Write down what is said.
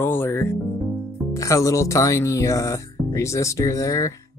That little tiny resistor there.